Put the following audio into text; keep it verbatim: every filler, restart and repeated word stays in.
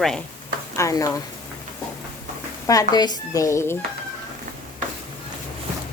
Ano, Father's Day.